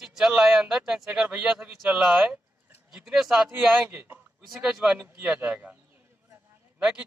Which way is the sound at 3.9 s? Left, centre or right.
Right.